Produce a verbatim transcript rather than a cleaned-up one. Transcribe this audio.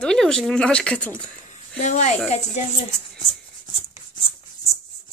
Дули уже немножко тут. Давай, Катя, держи.